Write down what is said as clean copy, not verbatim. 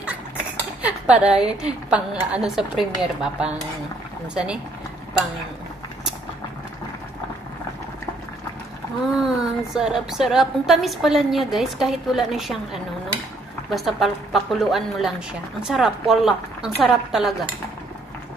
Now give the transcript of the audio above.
Para pang ano sa premiere ba, pang unsa ni? Pang ang sarap-sarap. Ang tamis pala niya, guys, kahit wala na siyang ano, no? Basta pakuluan mo lang siya. Ang sarap, wallah. Ang sarap talaga.